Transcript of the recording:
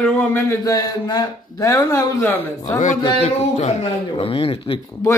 Ovo meni da je ona uza me, samo da je ruka na njoj. Promijeni sliku.